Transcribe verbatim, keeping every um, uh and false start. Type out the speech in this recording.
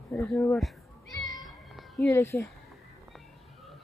देखें व्यूअर्स, ये देखें।